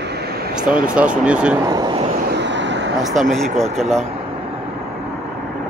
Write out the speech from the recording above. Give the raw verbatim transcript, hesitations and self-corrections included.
Estamos en los Estados Unidos, miren. Hasta México de aquel lado.